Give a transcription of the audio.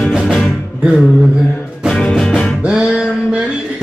Go with him. There are many.